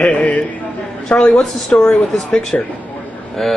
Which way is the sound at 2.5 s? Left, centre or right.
Left.